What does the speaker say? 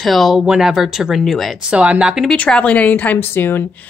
Till whenever to renew it. So I'm not going to be traveling anytime soon.